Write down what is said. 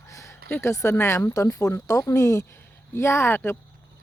นี่ก็สนามตอนฝนตกนี่ หญ้าก็